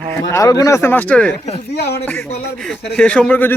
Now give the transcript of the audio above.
আরো গুণ আছে মাস্টারের, সে সম্পর্কে।